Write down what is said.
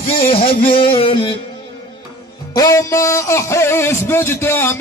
فيها بيل وما أحس بجدام.